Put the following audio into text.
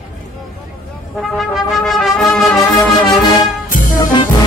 (no speech)